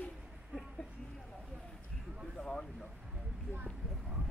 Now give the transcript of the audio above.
Geht aber auch nicht noch.